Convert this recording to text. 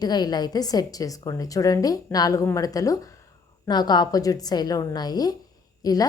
ఇలా అయితే సెట్ చేసుకోండి. చూడండి, 4 మడతలు నాకు ఆపోజిట్ సైడ్లో ఉన్నాయి. ఇలా.